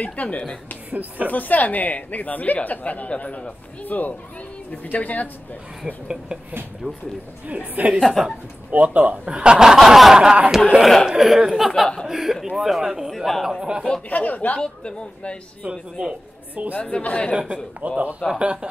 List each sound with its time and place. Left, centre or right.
0.0 s a man's voice: left
0.8 s speech: right
1.3 s speech: left
7.4 s speech: right
7.9 s speech: centre
8.7 s speech: right
9.7 s snicker: centre
11.1 s speech: centre
13.6 s snicker: centre
14.0 s speech: left
14.6 s a man's voice: centre
15.7 s snicker: centre
16.9 s a man's voice: left
17.3 s speech: centre